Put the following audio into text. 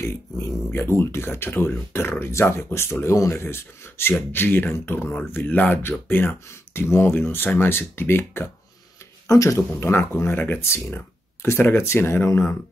Che gli adulti, i cacciatori, sono terrorizzati a questo leone che si aggira intorno al villaggio, appena ti muovi non sai mai se ti becca. A un certo punto nacque una ragazzina. Questa ragazzina era una